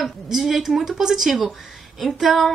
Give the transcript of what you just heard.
De um jeito muito positivo. Então,